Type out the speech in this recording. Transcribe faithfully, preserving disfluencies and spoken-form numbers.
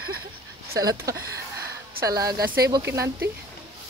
Salah salah gazebo ki nanti.